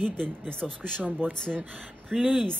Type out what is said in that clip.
Hit the subscription button, please.